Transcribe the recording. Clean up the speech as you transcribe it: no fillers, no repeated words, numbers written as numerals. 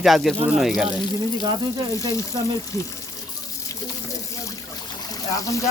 আজকের পূরণ হয়ে গেলে। নিজে নিজে গা ধুয়েছে, এটা ইসলামের ঠিক। এখন।